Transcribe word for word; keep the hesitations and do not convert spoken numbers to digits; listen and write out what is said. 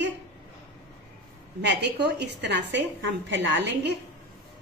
मैदे को इस तरह से हम फैला लेंगे।